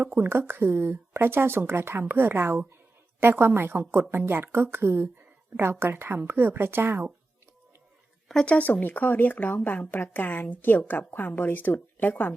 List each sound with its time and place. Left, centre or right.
0.0 s speech: right
8.3 s speech: centre
8.5 s a woman's voice: left